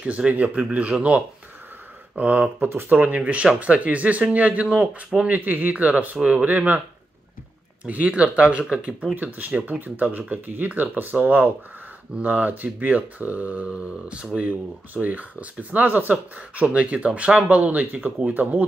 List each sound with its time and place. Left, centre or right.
0.0 s speech: right
2.7 s speech: right
3.0 s speech: right
4.6 s a man's voice: centre
5.3 s speech: right
7.8 s speech: right
9.1 s speech: right